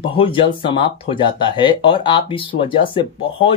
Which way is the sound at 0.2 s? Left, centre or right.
Centre.